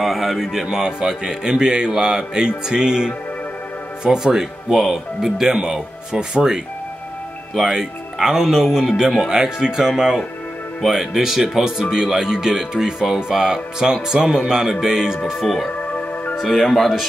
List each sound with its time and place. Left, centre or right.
0.0 s speech: centre
15.2 s speech: centre